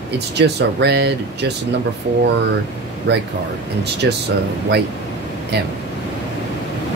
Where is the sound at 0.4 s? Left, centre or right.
Right.